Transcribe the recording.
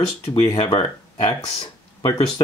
First, we have our X microstep.